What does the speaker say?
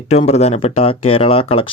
ഏറ്റവും പ്രധാനപ്പെട്ട കേരള കളക്ഷൻ.